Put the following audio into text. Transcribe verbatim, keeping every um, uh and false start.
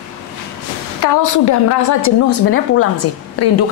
Kalau sudah merasa jenuh, sebenarnya pulang sih. Rindu.